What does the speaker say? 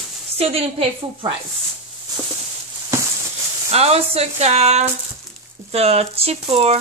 Still didn't pay full price. I also got the Chipor